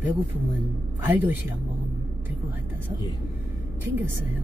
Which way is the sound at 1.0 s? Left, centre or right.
Centre.